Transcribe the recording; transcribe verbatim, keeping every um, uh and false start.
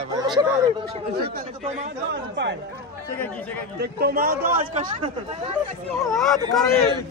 Vamos chegar ali, vamos chegar ali. Tem que tomar uma dose, pai. Chega aqui, chega aqui. Tem que tomar uma dose, cachorro. Enrolado, cara.